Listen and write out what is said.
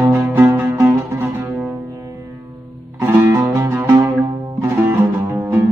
(no speech)